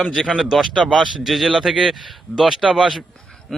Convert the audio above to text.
যেখানে 10টা বাস, যে জেলা থেকে 10টা বাস।